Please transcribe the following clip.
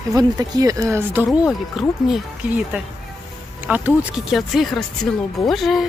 Вони такі здорові, крупні квіти. А тут скільки оцих розцвіло, боже.